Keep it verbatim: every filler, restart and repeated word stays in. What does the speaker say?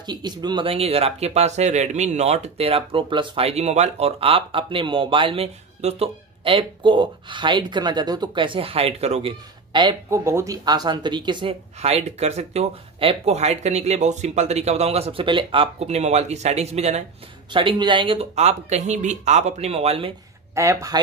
की इस वीडियो में बताएंगे अगर आपके पास है Redmi Note तेरह Pro Plus five G mobile और आप अपने मोबाइल में दोस्तों ऐप को हाइड करना चाहते हो तो कैसे हाइड करोगे। ऐप को बहुत ही आसान तरीके से हाइड कर सकते हो। ऐप को हाइड करने के लिए बहुत सिंपल तरीका बताऊंगा। सबसे पहले आपको अपने मोबाइल की सेटिंग्स में जाना है। सेटिंग्स में जाएंगे तो आप कहीं भी आप अपने मोबाइल में ऐप हाइड।